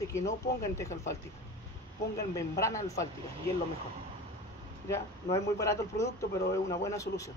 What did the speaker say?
Que no pongan teja asfáltica, pongan membrana asfáltica y es lo mejor. Ya, no es muy barato el producto, pero es una buena solución.